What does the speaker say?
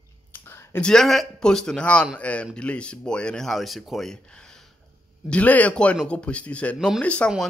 Nti yɛhwɛ post no, how Delay si bɔɔyɛ ne how esi kɔɔyɛ. Delay ɛkɔɔyɛ no, kɔ post sɛ nominate someone.